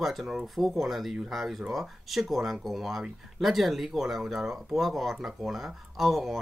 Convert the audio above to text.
ကကျွန်တော်တို့4 column စီယူထားပြီဆိုတော့8 column ကုန်သွားပြီ။လက်ကျန်4 column ကိုကြတော့အပေါ်ကကောင်က2 column အောက်ကကောင်က